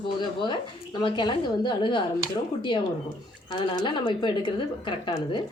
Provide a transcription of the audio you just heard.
போக போக நம்ம கிழங்கு வந்து அழுக ஆரம்பிச்சிடும், குட்டியாகவும் இருக்கும். அதனால் நம்ம இப்போ எடுக்கிறது கரெக்டானது.